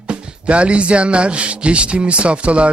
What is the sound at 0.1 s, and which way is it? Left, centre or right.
Speech, right.